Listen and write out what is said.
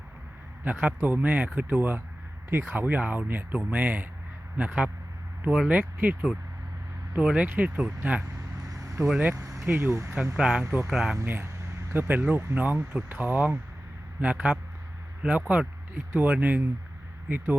นะครับ ตัวแม่คือตัวที่เขายาวเนี่ยตัวแม่นะครับ ตัวเล็กที่สุด ตัวเล็กที่สุดนะ ตัวเล็กที่อยู่กลางๆตัวกลางเนี่ยก็เป็นลูกน้องสุดท้อง นะครับ แล้วก็อีกตัวหนึ่งอีกตัว